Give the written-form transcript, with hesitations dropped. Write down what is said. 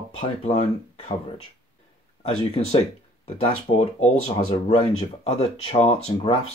Pipeline coverage. As you can see, the dashboard also has a range of other charts and graphs.